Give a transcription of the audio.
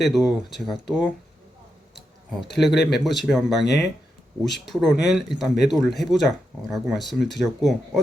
때도 제가 또 텔레그램 멤버십 회원방에 50%는 일단 매도를 해보자 라고 말씀을 드렸고,